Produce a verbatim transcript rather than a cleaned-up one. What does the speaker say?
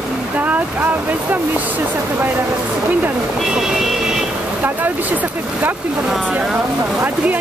დააკავეს და მის შესახებ აი რაღაც გვინდა რომ ვკითხოთ. დაკავების შესახებ გაქვთ ინფორმაცია? ადრე.